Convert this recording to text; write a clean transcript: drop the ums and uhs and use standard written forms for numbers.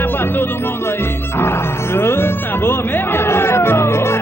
Pra todo mundo aí. Ah, tá bom mesmo?